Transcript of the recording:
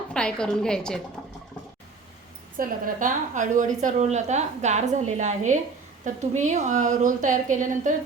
Fry करून घ्यायचे आहेत. चला तर आता आळूवडीचा रोल आता गार झालेला आहे. तर तुम्ही रोल तयार केल्यानंतर.